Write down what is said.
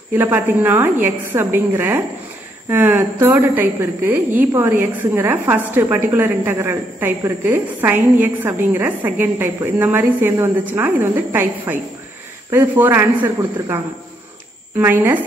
இதில் பார்த்தீங்கன்னா எக்ஸ் அப்படிங்கிற தேர்டு டைப் இருக்கு, e power எக்ஸுங்கிற first particular integral type இருக்கு, சைன் எக்ஸ் அப்படிங்கிற செகண்ட் டைப். இந்த மாதிரி சேர்ந்து வந்துச்சுன்னா இது வந்து டைப் 5. இப்போ இது 4 ஆன்சர் கொடுத்துருக்காங்க. மைனஸ்.